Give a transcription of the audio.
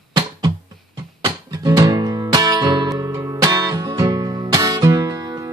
(no speech)